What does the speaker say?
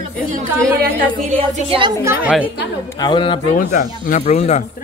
Mira, esta Silvia. Ay, ahora una pregunta, una pregunta.